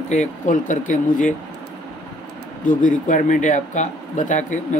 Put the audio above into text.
के कॉल करके मुझे जो भी रिक्वायरमेंट है आपका बता के मैं।